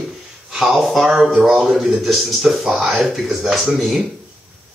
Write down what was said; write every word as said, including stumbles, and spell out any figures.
How far, they're all gonna be the distance to five because that's the mean.